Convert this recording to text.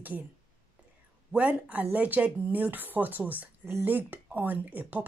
Again, when alleged nude photos leaked on a popular.